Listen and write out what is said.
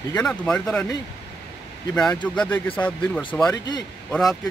ठीक है ना? तुम्हारी तरह नहीं कि मैं जो गधे के साथ दिन भर सवारी की और रात के।